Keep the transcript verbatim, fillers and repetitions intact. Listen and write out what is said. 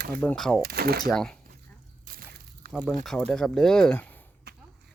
มาเบิ่งเขาอยู่เถียง มาเบิ่งเขาเด้อครับเด้อ